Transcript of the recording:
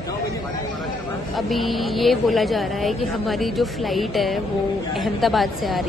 अभी ये बोला जा रहा है कि हमारी जो फ्लाइट है वो अहमदाबाद से आ रही।